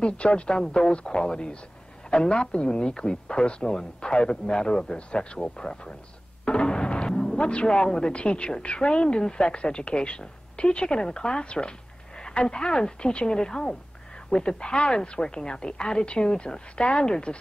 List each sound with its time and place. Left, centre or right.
0.0 s a woman's voice: left